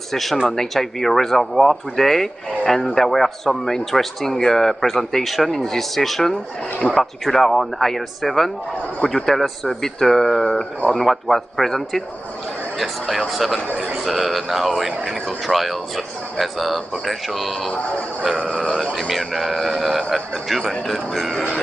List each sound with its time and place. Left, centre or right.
0.1 s a man's voice: centre
18.3 s speech: right
18.9 s a man's voice: centre